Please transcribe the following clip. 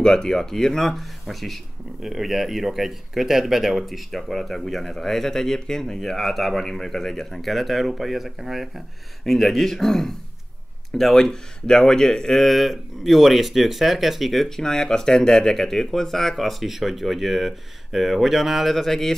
Nyugatiak írnak, most is ugye írok egy kötetbe, de ott is gyakorlatilag ugyanez a helyzet egyébként, ugye általában én vagyok az egyetlen kelet-európai ezeken a helyeken, mindegy is. De hogy jó részt ők szerkesztik, ők csinálják, a standardeket ők hozzák, azt is, hogy hogyan áll ez az egész.